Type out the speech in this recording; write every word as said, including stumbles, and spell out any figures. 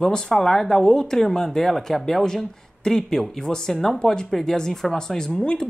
Vamos falar da outra irmã dela, que é a Belgian Tripel, e você não pode perder as informações muito